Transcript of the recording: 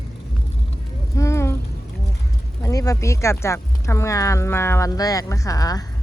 วันนี้ปะปีกลับจากทำงานมาวันแรกนะคะ